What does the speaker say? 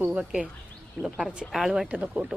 പൂവൊക്കെ ഒന്ന് പറിച്ച് ആളുമായിട്ടൊന്ന് കൂട്ടു.